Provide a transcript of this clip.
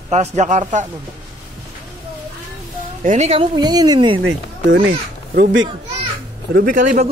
Tas Jakarta tuh. Ini kamu punya ini nih. Tuh nih, Rubik. Rubik kali bagus.